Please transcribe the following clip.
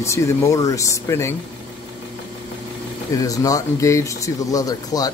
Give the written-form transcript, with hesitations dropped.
You see the motor is spinning. It is not engaged to the leather clutch.